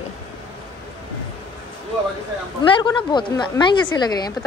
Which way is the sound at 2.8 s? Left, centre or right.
Centre.